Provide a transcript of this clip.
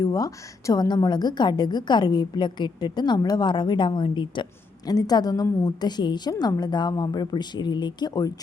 ഉലുവ, ചുവന്ന മുളക്, കടുക്, കറിവേപ്പിലൊക്കെ ഇട്ടിട്ട് നമ്മൾ വറവിടാൻ വേണ്ടിയിട്ട്. എന്നിട്ട് അതൊന്ന് മൂത്ത ശേഷം നമ്മളിതാ മാമ്പഴ പുളിശ്ശേരിയിലേക്ക് ഒഴിച്ചു.